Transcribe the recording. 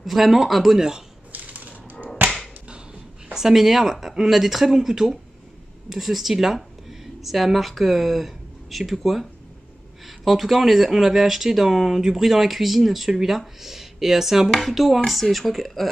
Vraiment un bonheur. Ça m'énerve. On a des très bons couteaux de ce style-là. C'est la marque, je sais plus quoi. Enfin, en tout cas, on l'avait acheté dans du bruit dans la cuisine, celui-là. Et c'est un bon couteau, hein. C'est, je crois que...